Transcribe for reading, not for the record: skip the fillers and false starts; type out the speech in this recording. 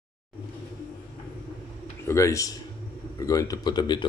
So guys, we're going to put a bit